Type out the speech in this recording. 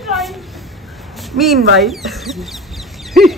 Meanwhile.